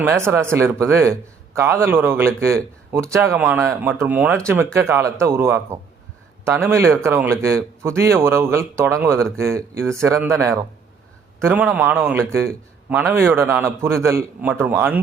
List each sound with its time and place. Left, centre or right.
0.0 s a man's voice: centre
6.7 s a man's voice: centre